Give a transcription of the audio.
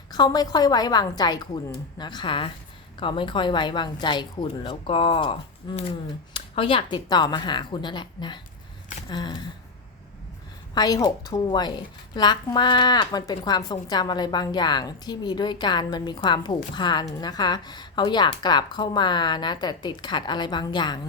เขาไม่ค่อยไว้วางใจคุณนะคะเขาไม่ค่อยไว้วางใจคุณแล้วก็ เขาอยากติดต่อมาหาคุณนั่นแหละนะ ไพ่หกถ้วย รักมากมันเป็นความทรงจำอะไรบางอย่างที่มีด้วยกันมันมีความผูกพันนะคะเขาอยากกลับเข้ามานะ แต่ติดขัดอะไรบางอย่าง